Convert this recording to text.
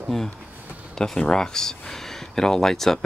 Yeah, definitely rocks. It all lights up.